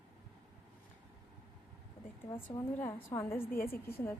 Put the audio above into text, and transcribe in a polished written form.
দেখতে পাচ্ছ বন্ধুরা, সন্দেশ দিয়েছি কি সুন্দর।